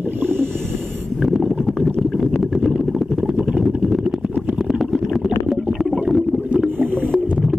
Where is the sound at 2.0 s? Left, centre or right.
Centre.